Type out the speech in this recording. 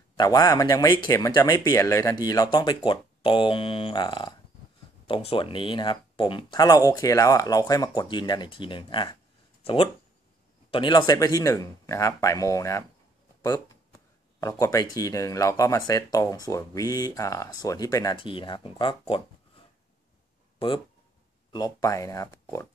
แต่ว่ามันยังไม่เข็มมันจะไม่เปลี่ยนเลยทันที เราต้องไปกดตรงส่วนนี้นะครับผมถ้าเราโอเคแล้วอ่ะเราค่อยมากดยืนยันอีกทีหนึ่งอ่ะสมมติตัวนี้เราเซตไว้ที่1นะครับบ่ายโมงนะครับปุ๊บเรากดไปอีกทีหนึ่งเราก็มาเซตตรงส่วนที่เป็นนาทีนะครับ ผมก็กดปุ๊บลบไปนะครับ กด